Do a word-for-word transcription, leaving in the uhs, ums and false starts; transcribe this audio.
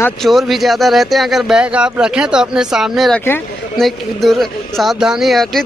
यहाँ चोर भी ज़्यादा रहते हैं। अगर बैग आप रखें तो अपने सामने रखें, नहीं दूर सावधानी हटी।